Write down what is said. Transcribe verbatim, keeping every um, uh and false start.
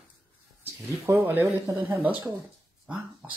Skal vi lige prøve at lave lidt med den her madskål? Hva? Og